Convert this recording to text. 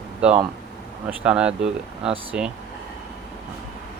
একদম অনুষ্ঠানে আসছি।